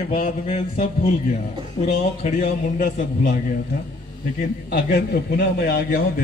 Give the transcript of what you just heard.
बाद में सब भूल गया, उरांव, खड़िया, मुंडा सब भुला गया था, लेकिन अगर पुनः मैं आ गया हूँ।